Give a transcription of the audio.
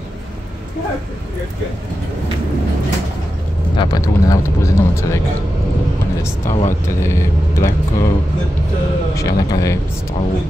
Da, pentru unele autobuze nu înțeleg. Unele stau, altele pleacă și alea care stau.